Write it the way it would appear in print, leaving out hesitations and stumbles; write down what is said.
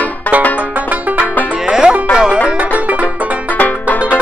Yeah, boy.